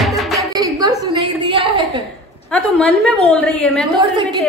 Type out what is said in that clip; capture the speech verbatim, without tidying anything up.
तब जाके एक बार सुनाई दिया है। हाँ तो मन में बोल रही है, मैं तो फिर भी।